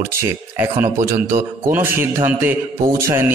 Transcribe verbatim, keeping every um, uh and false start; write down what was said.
করছে। এখনো পর্যন্ত কোনো সিদ্ধান্তে পৌঁছায়নি।